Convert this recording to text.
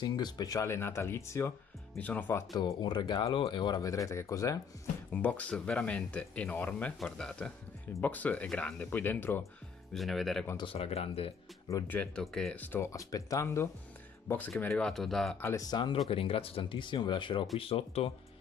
Speciale natalizio, mi sono fatto un regalo e ora vedrete che cos'è. Un box veramente enorme, guardate, il box è grande, poi dentro bisogna vedere quanto sarà grande l'oggetto che sto aspettando. Box che mi è arrivato da Alessandro, che ringrazio tantissimo, ve lascerò qui sotto.